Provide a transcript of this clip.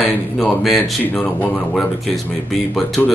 You know, a man cheating on a woman or whatever the case may be, but to